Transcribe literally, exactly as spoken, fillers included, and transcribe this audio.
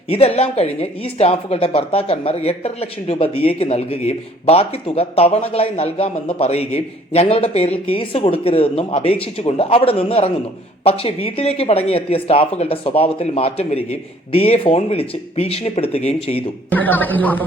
ഇതെല്ലാം കഴിഞ്ഞ് ഈ സ്റ്റാഫുകളുടെ ഭർത്താക്കന്മാർ എട്ടര ലക്ഷം രൂപ ദിയയ്ക്ക് നൽകുകയും ബാക്കി തുക തവണകളായി നൽകാമെന്ന് പറയുകയും ഞങ്ങളുടെ പേരിൽ കേസ് കൊടുക്കരുതെന്നും അപേക്ഷിച്ചുകൊണ്ട് അവിടെ നിന്ന് ഇറങ്ങുന്നു. പക്ഷേ വീട്ടിലേക്ക് മടങ്ങിയെത്തിയ സ്റ്റാഫുകളുടെ സ്വഭാവത്തിൽ മാറ്റം വരികയും ദിയെ ഫോൺ വിളിച്ച് ഭീഷണിപ്പെടുത്തുകയും ചെയ്തു. അമ്പത്തഞ്ച്.